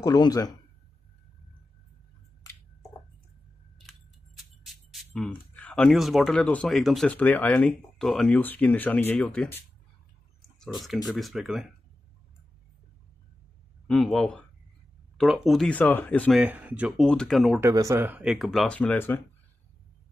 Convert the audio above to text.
कोलोन्स हैं। Unused bottle है दोस्तों, एकदम से स्प्रे आया नहीं तो अनयूज्ड की निशानी यही होती है। थोड़ा स्किन पे भी स्प्रे करें। वाह, थोड़ा ऊदी सा इसमें जो ऊद का नोट है वैसा एक ब्लास्ट मिला इसमें।